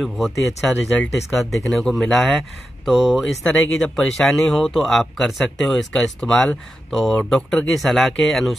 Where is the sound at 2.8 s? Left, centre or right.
Centre.